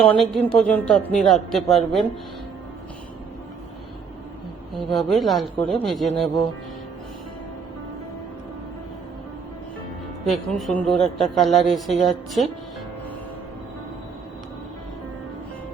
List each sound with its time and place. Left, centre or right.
0.1 s a woman's voice: centre
4.7 s a woman's voice: centre
10.2 s a woman's voice: centre